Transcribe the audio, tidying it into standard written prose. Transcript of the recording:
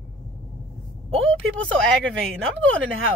Oh, people so aggravating. I'm going in the house.